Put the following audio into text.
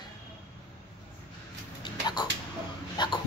Lagu.